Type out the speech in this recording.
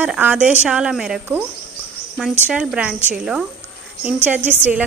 ఆదేశాల మేరకు మంచిర్యాల బ్రాంచీలో ఇన్ఛార్జి.